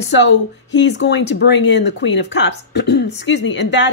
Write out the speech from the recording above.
So he's going to bring in the Queen of Cups, excuse me, and that